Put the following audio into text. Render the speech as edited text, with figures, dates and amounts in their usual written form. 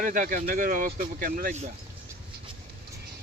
কেমনে করবা বক্তব্য, কেমনে রাখবা?